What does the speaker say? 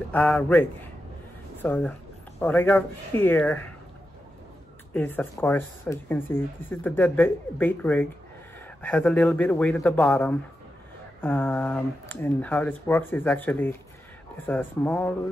Rig. So what I got here is, of course, as you can see, this is the deadbait rig. It has a little bit of weight at the bottom. And how this works is actually there's a small